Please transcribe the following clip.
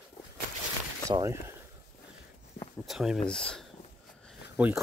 Sorry. The time is, well, you